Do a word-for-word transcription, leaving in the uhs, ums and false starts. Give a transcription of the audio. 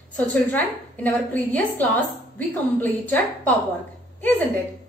So children, in our previous class, we completed Pavarg, isn't it?